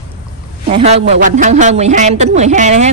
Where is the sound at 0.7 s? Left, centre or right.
Centre.